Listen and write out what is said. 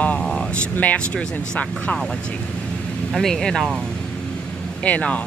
Master's in psychology. I mean, in